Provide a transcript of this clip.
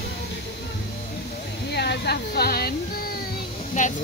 Yeah, is that fun? That's